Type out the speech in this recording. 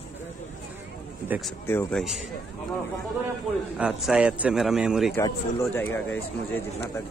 देख सकते हो गाइस। आज शायद से मेरा memory card full हो जाएगा गाइस, मुझे जितना तक।